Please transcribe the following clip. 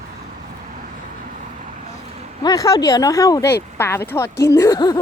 มาคราวเดียวเนาะ เฮาได้ปลาไปทอดกิน